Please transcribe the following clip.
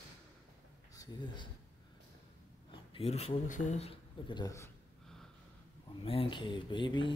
See this? How beautiful this is? Look at this. My man cave, baby.